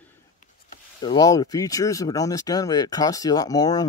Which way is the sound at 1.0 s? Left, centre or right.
Centre.